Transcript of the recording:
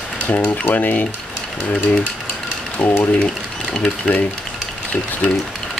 10, 20, 30, 40, 50, 60,